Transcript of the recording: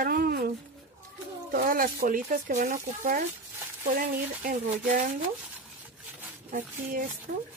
Todas las colitas que van a ocupar, pueden ir enrollando aquí esto.